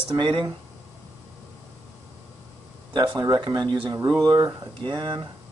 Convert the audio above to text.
Estimating. Definitely recommend using a ruler again.